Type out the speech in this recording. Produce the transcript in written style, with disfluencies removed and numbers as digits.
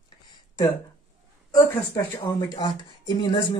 تہٕ ٲخرس پٮ۪ٹھ چھِ آمٕتۍ اتھ اَمی نظمہِ۔